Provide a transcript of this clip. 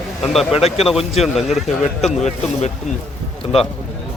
കണ്ടാ പിടയ്ക്കണ കൊഞ്ചുണ്ട്, അങ്ങോട്ട് വെട്ടുന്നു വെട്ടുന്നു വെട്ടുന്നു. കണ്ടാ?